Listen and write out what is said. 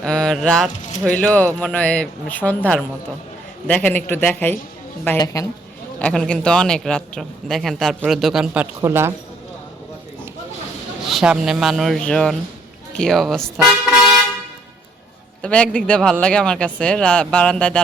রাত হইল মনে হয় সন্ধ্যার মতো। দেখেন একটু দেখাই, দেখেন এখন কিন্তু অনেক রাত্র। দেখেন তারপরে দোকানপাট খোলা, সামনে মানুষজন, কি অবস্থা। তবে একদিক দিয়ে ভালো লাগে আমার কাছে, বারান্দায়।